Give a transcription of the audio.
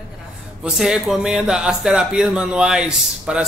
Você recomenda as terapias manuais para